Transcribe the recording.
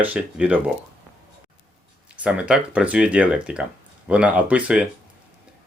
Від обох. Саме так працює діалектика. Вона описує.